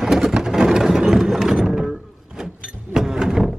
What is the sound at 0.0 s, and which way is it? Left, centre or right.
Music, centre.